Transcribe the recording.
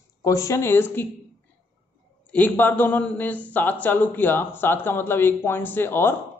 Question is कि एक बार दोनों ने साथ चालू किया, साथ का मतलब एक पॉइंट से और।